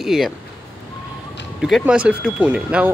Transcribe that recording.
a.m. to get myself to Pune. Now,